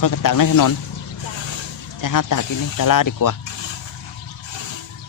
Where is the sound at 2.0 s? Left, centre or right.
Left.